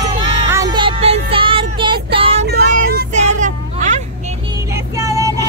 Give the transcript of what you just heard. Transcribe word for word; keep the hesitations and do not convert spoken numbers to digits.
Han de pensar que estando encerrada. ¿Ah? En la iglesia de la